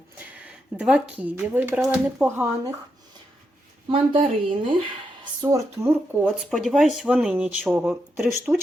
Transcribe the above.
Два ківі вибрала непоганих. Мандарини, сорт Муркот. Сподіваюсь, вони нічого. Три штучки.